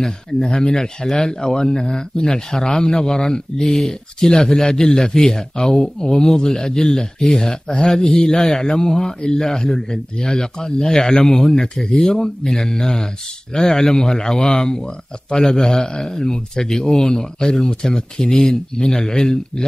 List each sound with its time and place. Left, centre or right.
0.0 s speech: centre